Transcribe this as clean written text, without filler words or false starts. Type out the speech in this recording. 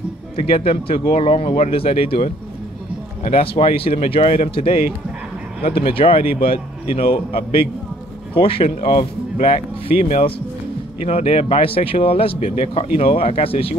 to get them to go along with what it is that they're doing. And that's why you see the majority of them today, not the majority, but, you know, a big portion of black females, you know, they're bisexual or lesbian. They're, you know, like I said, she